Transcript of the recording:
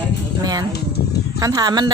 แมน คันถามัน